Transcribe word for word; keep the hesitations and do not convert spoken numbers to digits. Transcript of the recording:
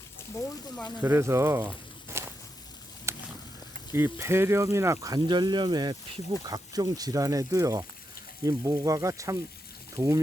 머울도 많아. 그래서 이 폐렴이나 관절염의 피부 각종 질환에도요, 이 모과가 참 도움이.